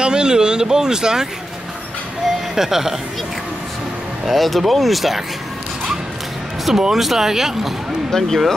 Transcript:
Gaan we in, in de bonenstaak? Ja, dat is de bonenstaak. Dat is de bonenstaak, ja. Dankjewel.